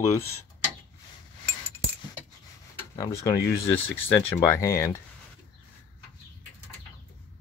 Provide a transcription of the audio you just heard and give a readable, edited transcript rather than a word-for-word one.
Loose. I'm just going to use this extension by hand.